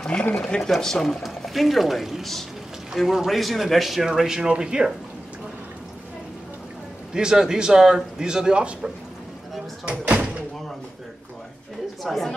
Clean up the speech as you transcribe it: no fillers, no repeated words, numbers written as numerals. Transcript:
We even picked up some fingerlings, and we're raising the next generation over here. These are the offspring. And I was told it was a little warmer on the third floor. It is warm.